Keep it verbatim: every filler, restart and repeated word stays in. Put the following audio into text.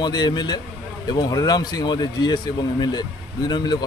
আমাদের এমএলএ এবং হরেরাম সিং আমাদের জিএস এবং এমএলএ দুজনে মিলে।